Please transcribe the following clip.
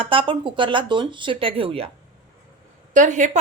आता आपण कुकरला 2 शिट्ट्या घेऊया. तर हे.